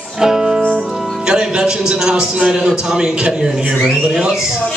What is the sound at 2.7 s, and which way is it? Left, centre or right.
Speech, centre.